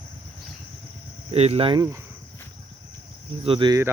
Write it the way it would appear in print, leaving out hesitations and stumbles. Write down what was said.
এই লাইন যদি।